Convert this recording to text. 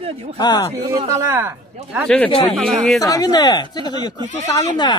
啊，这个吃野的，沙运的，这个是有可以做沙运的。